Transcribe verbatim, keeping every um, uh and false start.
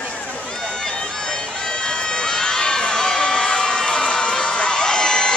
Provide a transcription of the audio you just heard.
Take something back.